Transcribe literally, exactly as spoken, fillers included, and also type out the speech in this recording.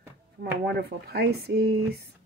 For my wonderful Pisces.